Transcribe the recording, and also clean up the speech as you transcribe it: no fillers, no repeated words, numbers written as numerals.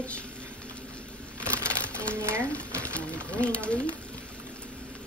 In there, some greenery.